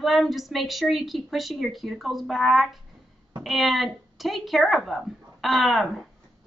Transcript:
Them. Just make sure you keep pushing your cuticles back and take care of them.